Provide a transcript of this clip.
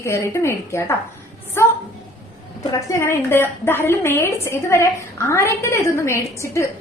കയറിയിട്ട് മേടിക്കുക കേട്ടോ. സോ പ്രൊഡക്റ്റ് എങ്ങനെ ഉണ്ട്? ഇതാരെങ്കിലും മേടിച്ച് ഇതുവരെ ആരെങ്കിലും ഇതൊന്ന് മേടിച്ചിട്ട്